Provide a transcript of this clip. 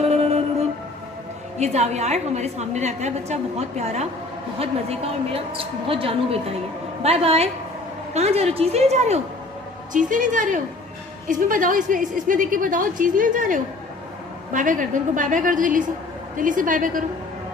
ये जावियार हमारे सामने रहता है बच्चा, बहुत प्यारा, बहुत मज़े का और मेरा बहुत जानू बेटा है ये। Bye bye. कहाँ जा रहे हो? चीज़ लेने जा रहे हो? चीज़ लेने जा रहे हो? इसमें बताओ, इसमें देख के बताओ, चीज़ लेने जा रहे हो? बाय बाय कर दो उनको, बाय बाय कर दो जल्दी से, जल्दी से बाय बाय करो।